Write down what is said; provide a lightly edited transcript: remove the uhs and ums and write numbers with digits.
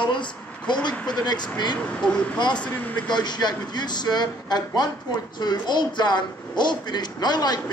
Calling for the next bid, or we'll pass it in and negotiate with you, sir, at 1.2. All done, all finished, no late.